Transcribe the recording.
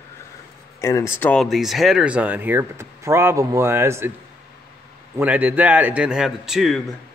And installed these headers on here, but the problem was when I did that, it didn't have the tube.